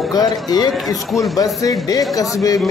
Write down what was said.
होकर एक school bus day कस्बे में।